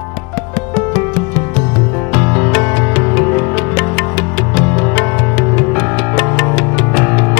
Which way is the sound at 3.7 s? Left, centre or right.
Centre.